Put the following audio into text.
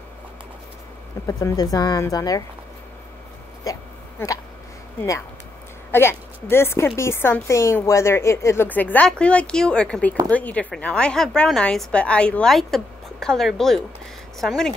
I put some designs on there. There. Okay. Now, again, this could be something whether it looks exactly like you or it could be completely different. Now, I have brown eyes, but I like the color blue. So I'm going to